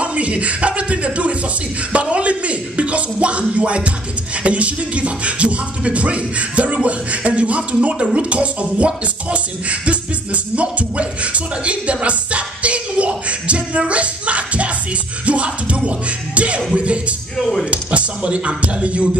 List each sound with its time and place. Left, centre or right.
0.0 s music: right
17.4 s speech: centre
17.6 s speech: right